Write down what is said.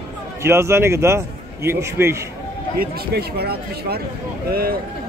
Kirazlar ne kadar? 75. 75 var, 60 var.